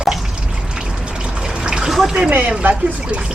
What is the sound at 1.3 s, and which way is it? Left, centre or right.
Trickle, centre.